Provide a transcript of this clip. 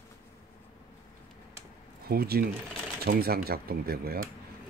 후진 정상 작동되고요.